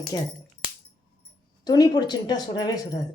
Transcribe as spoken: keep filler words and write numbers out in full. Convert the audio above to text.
நிற்காது. துணி பிடிச்சின்ட்டா சுடவே சுடாது.